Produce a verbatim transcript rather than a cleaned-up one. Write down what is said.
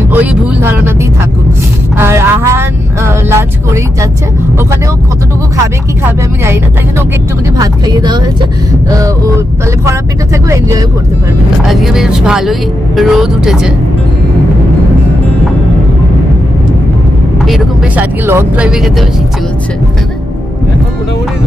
ওই ভুল ধারণাতেই থাকুক। আর আহান লাঞ্চ করেই যাচ্ছে, ওখানে ও কতটুকু খাবে কি খাবে আমি জানি না, তাই জন্য ওকে একটুখানি ভাত খাইয়ে দেওয়া হয়েছে। ও তাহলে ভরা পেটে থাকবে, এনজয়ও করতে পারবে। আজকে বেশ ভালোই রোদ উঠেছে, এরকম বেশ আজকে লং ড্রাইভে যেতে বেশ ইচ্ছে করছে, তাই না? এখন মোটামুটি।